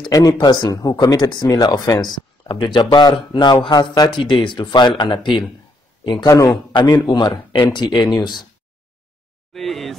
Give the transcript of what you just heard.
Any person who committed similar offense. Abdul Jabbar now has 30 days to file an appeal. In Kano, Amin Umar, NTA News. Is.